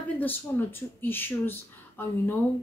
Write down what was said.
Having this one or two issues, or you know,